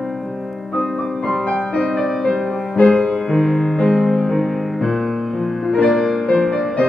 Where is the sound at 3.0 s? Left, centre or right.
Centre.